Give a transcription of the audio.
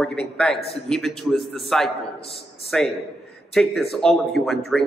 Giving thanks, he gave it to his disciples, saying, "Take this, all of you, and drink.